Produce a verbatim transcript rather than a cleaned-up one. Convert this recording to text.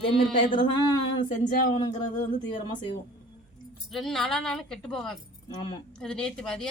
இதேமாரி டயத்தில் தான் செஞ்சாகணுங்கிறது வந்து தீவிரமாக செய்வோம். ரெண்டு நாளானாலும் கெட்டு போகாது. ஆமாம். அது நேற்று மதியம்.